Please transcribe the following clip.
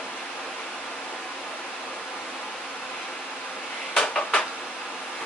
(no speech)